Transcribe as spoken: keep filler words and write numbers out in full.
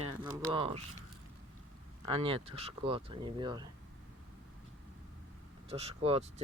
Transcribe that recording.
No Boże. A nie, to szkło, to nie biorę. To szkło od.